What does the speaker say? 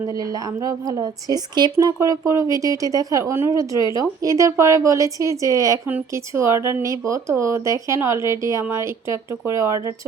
আলহামদুলিল্লাহ আমরাও ভালো আছি। স্কিপ না করে পুরো ভিডিওটি দেখার অনুরোধ রইল। ঈদের পরে বলেছি যে এখন কিছু অর্ডার নিব, তো দেখেন অলরেডি আমার একটু একটু করে অর্ডার।